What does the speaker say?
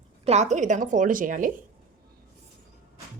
Cloth ఈ విధంగా fold చేయాలి.